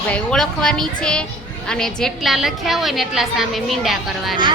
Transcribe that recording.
ભાઈ, ઓળખવાની છે અને જેટલા લખ્યા હોય ને એટલા સામે મીંડા કરવાના.